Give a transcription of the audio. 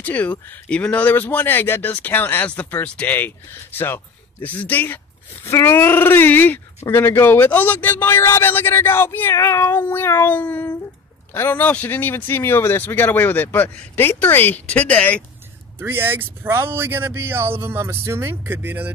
Two, even though there was one egg, that does count as the first day. So this is day 3. We're gonna go with, oh look, there's Mommy Robin. Look at her go. Meow, meow. I don't know. She didn't even see me over there, so we got away with it. But day 3 today. 3 eggs, probably gonna be all of them, I'm assuming. Could be another